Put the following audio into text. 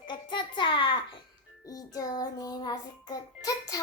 차차. 이준이 마스크 차차.